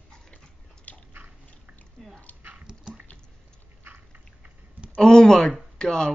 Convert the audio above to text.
No. Oh my god.